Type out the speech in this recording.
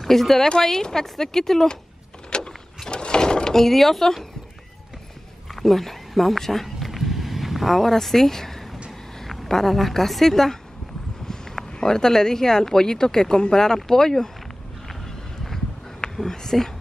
Y si te dejo ahí, para que se te quite lo idioso. Bueno, vamos ya. Ahora sí, para la casita. Ahorita le dije al pollito que comprara pollo. Así.